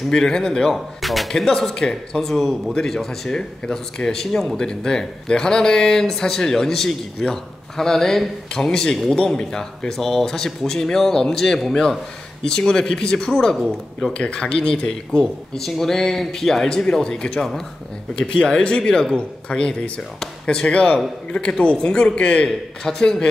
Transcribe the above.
준비를 했는데요. 겐다 소스케 선수 모델이죠. 사실 겐다 소스케 신형 모델인데, 네, 하나는 사실 연식이고요. 하나는 경식 오더입니다. 그래서 사실 보시면 엄지에 보면 이 친구는 BPG 프로라고 이렇게 각인이 돼 있고, 이 친구는 BRGB라고 돼 있겠죠 아마? 네, 이렇게 BRGB라고 각인이 돼 있어요. 그래서 제가 이렇게 또 공교롭게 같은